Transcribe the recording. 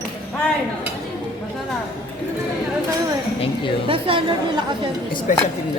Ay, masarap. Thank you. Best seller nila kasi. Specialty nila.